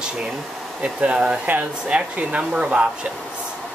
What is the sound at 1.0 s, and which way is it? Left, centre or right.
Speech, right.